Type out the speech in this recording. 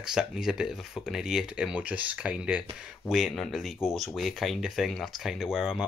Accepting he's a bit of a fucking idiot and we're just kind of waiting until he goes away kind of thing. That's kind of where I'm at.